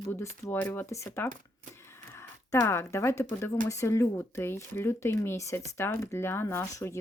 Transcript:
Буде створюватися, так? Так, давайте подивимося лютий місяць, так, для нашої.